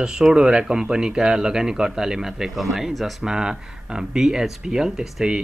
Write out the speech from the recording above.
16वटा कम्पनीका लगानीकर्ताले मात्रै कमाए, जसमा BHPL, त्यस्तै।